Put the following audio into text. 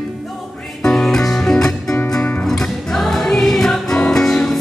Добрый вечер. Ожидание.